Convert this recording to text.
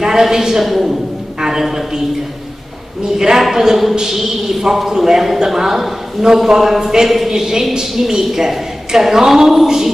Ara més amunt, ara repica. Ni grapa de botxí ni foc cruel de mal no poden fer-vos ni gens ni mica, que nous i